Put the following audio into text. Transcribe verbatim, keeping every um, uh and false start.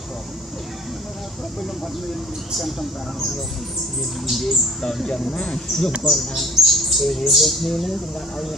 ខ្ញុំអត់មានចាំសំរា ខ្ញុំមាននិយាយដល់អញ្ចឹងណាខ្ញុំគាត់ថាពេលនិយាយគ្នាហ្នឹងសម្រាប់ឲ្យ។